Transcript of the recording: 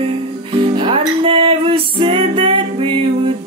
I never said that we would.